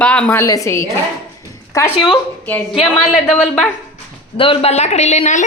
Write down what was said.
બા હાલે છે ઈ કે. કાશિયું કેમ હાલે દવલબા? દવલબા લાકડી લઈને હાલે.